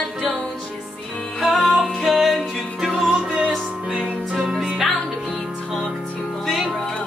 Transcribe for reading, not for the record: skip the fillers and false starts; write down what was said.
Don't you see? How can you do this thing to me? There's bound to be talk tomorrow. Think